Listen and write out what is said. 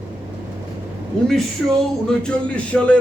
1939 সালের।